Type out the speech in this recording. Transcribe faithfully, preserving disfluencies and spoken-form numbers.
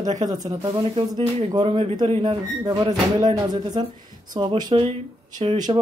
দেখা যাচ্ছে না। তার মানে কেউ যদি গরমের ভিতরে ইনার ব্যবহারে ঝামেলায় না যেতে চান, সো অবশ্যই সেই হিসাবে।